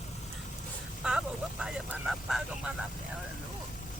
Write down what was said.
ป้าบอกว่าป้าจะมารับ ป้าก็มารับแล้วนะลูก